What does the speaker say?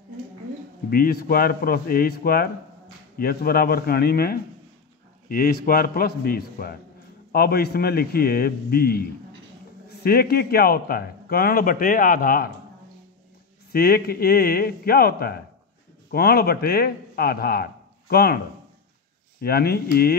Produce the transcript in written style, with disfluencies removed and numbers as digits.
B square plus A square, H बराबर करणी में A square plus B square. अब इसमें लिखिए बी, सेक ए क्या होता है? कर्ण बटे आधार। सेक ए क्या होता है? कर्ण बटे आधार। कर्ण यानी ए।